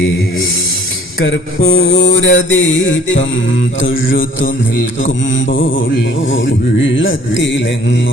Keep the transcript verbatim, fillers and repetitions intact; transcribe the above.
കർപ്പൂരദീപം തൊഴുതു നിൽക്കുമ്പോൾ ഉള്ളത്തിലെങ്ങോ.